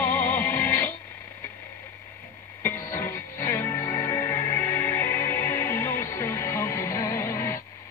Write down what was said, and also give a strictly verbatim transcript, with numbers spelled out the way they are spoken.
No self-confidence.